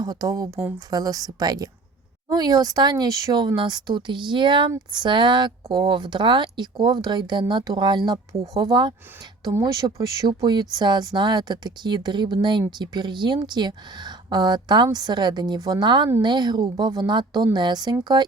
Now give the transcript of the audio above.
Готовому велосипеді. Ну і останнє, що в нас тут є, це ковдра. І ковдра йде натуральна пухова, тому що прощупуються, знаєте, такі дрібненькі пір'їнки там всередині. Вона не груба, вона тонесенька.